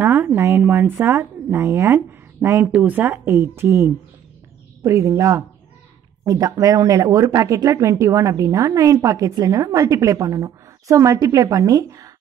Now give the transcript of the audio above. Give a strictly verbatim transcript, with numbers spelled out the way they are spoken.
Nine ones are nine, nine twos are eighteen. புரியுதுங்களா? இதுதான், வேறு ஒன்றும் இல்லை. ஒரு பேக்கெட்டில் டுவெண்ட்டி ஒன் அப்படின்னா நைன் பாக்கெட்ஸில் என்னென்னா மல்டிப்ளை பண்ணணும். ஸோ மல்டிப்ளை பண்ணி.